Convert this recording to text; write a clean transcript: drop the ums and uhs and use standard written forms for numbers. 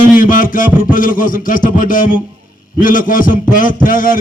ఈ మార్కాపురం ప్రజల కోసం కష్టపడ్డాము, వీళ్ళ కోసం ప్రాణత్యాగాన్ని.